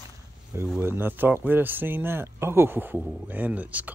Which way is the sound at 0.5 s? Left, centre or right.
Centre.